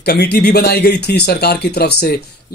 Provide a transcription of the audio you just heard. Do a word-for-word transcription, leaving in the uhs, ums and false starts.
Committee भी बनाई गई थी सरकार की तरफ से।